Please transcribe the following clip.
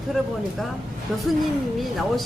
들어보니까 교수님이 나오시.